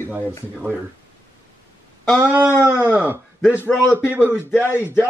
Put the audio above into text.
I gotta think it later. Oh, this for all the people whose daddies died.